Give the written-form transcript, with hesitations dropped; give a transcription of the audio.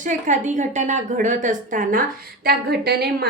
एखादी घटना घडत असताना त्या घटने.